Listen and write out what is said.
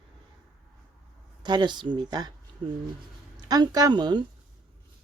다렸습니다. 안감은